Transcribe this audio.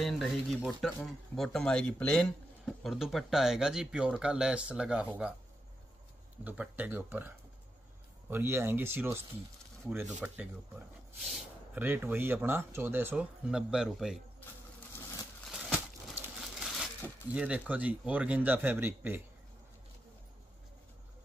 Plane रहेगी bottom, bottom आएगी plane और दुपट्टा आएगा जी प्योर का, लेस लगा होगा दुपट्टे के ऊपर। और ये आएंगे सिरोस्की पूरे दुपट्टे के ऊपर। रेट वही अपना 1490 रुपये। ये देखो जी ऑर्गेंजा फैब्रिक पे।